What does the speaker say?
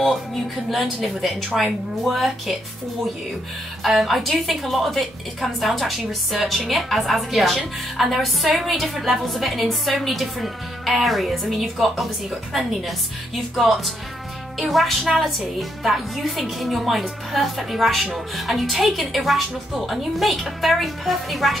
You can learn to live with it and try and work it for you. I do think a lot of it comes down to actually researching it as a condition, and there are so many different levels of it and in so many different areas. I mean, you've got cleanliness, you've got irrationality that you think in your mind is perfectly rational, and you take an irrational thought and you make a very perfectly rational